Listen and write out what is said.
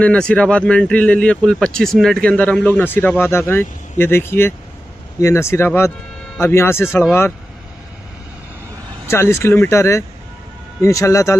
नसीराबाद में एंट्री ले ली है। कुल 25 मिनट के अंदर हम लोग नसीराबाद आ गए। ये देखिए ये नसीराबाद। अब यहाँ से सड़वार 40 किलोमीटर है। इंशाअल्लाह ताला।